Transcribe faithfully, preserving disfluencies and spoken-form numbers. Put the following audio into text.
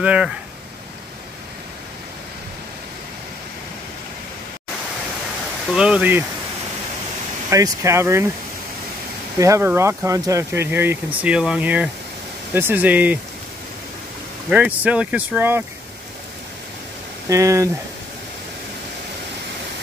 There. Below the ice cavern, we have a rock contact right here. You can see along here. This is a very silicous rock, and